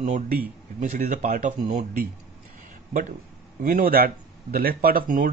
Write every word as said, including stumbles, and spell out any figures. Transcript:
Node D, it means it is a part of node D. But we know that the left part of node